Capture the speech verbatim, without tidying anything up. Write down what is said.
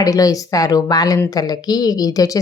ఇస్తారు బాలింతలకి. ఇది వచ్చేసి.